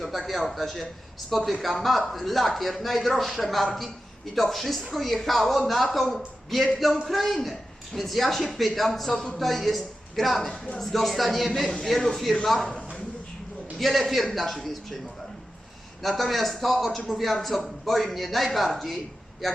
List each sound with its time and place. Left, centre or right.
0.0 s a man's voice: centre
12.5 s a sound: centre
13.7 s speech: centre
16.0 s speech: centre